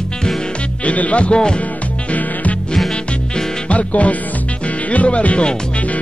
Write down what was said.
En el bajo, Marcos y Roberto.